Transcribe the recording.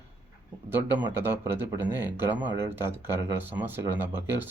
ದೊಡ್ಡ ಮಟ್ಟದ ಪ್ರತಿಭಟನೆ ಗ್ರಾಮ ಆಡಳಿತಾಧಿಕಾರಿಗಳ ಸಮಸ್ಯೆಗಳನ್ನು.